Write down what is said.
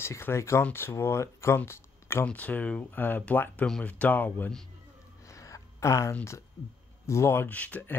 Basically gone to Blackburn with Darwen and lodged.